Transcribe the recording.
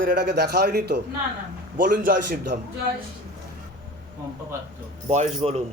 এর আগে দেখা হয়নি তো? না না। বলুন জয় শিবধাম। জয় শিব। পম্পা পাত্র। বয়স বলুন।